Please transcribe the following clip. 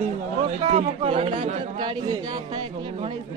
गाड़ी में जाता है।